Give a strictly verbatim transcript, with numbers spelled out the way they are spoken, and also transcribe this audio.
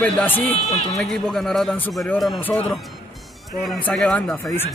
Verdad, sí, contra un equipo que no era tan superior a nosotros, por un saque de banda, Feliz.